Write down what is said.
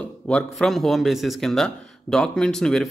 Work from home basis కింద డాక్యుమెంట్స్ని verify.